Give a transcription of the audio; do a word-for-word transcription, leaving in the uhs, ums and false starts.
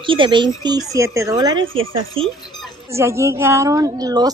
De veintisiete dólares y es así. Ya llegaron los